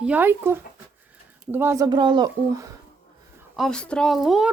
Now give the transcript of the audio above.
Яйко. Два забрала у австралор.